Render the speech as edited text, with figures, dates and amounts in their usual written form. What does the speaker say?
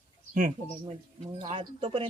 मग आज तोपर्यंत.